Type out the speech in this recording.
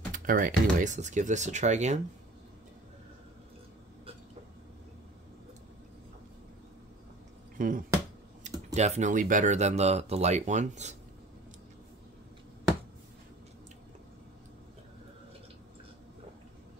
Alright, anyways, let's give this a try again. Definitely better than the light ones.